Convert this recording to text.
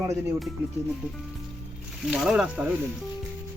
ഇതിന്റെ വീട്ടിൽ കുളിച്ച് നിന്നിട്ട് വളമിടാൻ സ്ഥലമില്ലല്ലോ.